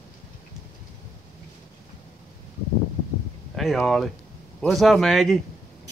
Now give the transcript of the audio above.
Hey, Harley. What's up, Maggie?